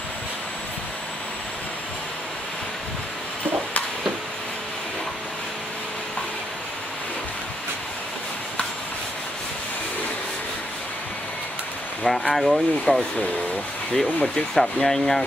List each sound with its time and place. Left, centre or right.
12.1 s speech: centre
12.9 s speech: left
14.2 s speech: centre